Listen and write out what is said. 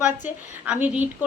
পাচ্ছে। আমি রিড।